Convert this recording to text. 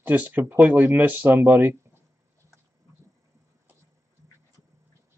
Just completely missed somebody.